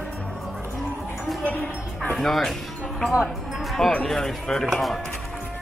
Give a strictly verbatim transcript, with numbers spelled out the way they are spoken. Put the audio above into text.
Nice. Hot. Hot, yeah, it's very hot.